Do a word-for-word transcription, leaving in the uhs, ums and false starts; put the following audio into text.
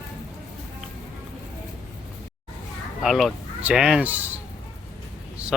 હાલો, gents.